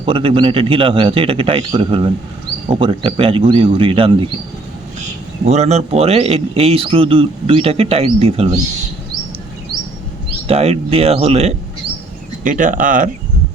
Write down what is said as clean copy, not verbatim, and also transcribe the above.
পরে দেখবেন এটা ঢিলা হয়ে আছে, এটাকে টাইট করে ফেলবেন। ওপরেরটা প্যাঁচ ঘুরিয়ে ঘুরিয়ে ডান দিকে ঘোরানোর পরে এই স্ক্রু দুইটাকে টাইট দিয়ে ফেলবেন। টাইট দেওয়া হলে এটা আর